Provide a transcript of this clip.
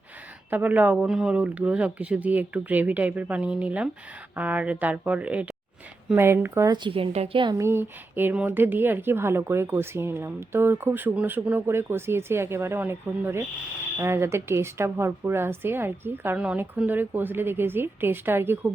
তারপর লবণ হলুদ গুঁড়ো সব কিছু দিয়ে একটু গ্রেভি টাইপের বানিয়ে নিলাম। আর তারপর এটা ম্যারিনেট করা চিকেনটাকে আমি এর মধ্যে দিয়ে আর কি ভালো করে কষিয়ে নিলাম। তো খুব শুকনো শুকনো করে কষিয়েছি একেবারে অনেকক্ষণ ধরে, যাতে টেস্টটা ভরপুর আসে আর কি। কারণ অনেকক্ষণ ধরে কষলে দেখেছি টেস্টটা আর কি খুব।